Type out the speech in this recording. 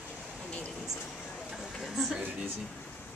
I made it easy. Made it easy.